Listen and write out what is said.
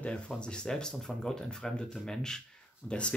Der von sich selbst und von Gott entfremdete Mensch. Und deswegen